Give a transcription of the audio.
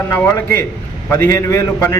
అన్న వాళ్ళకి 15,000, 12.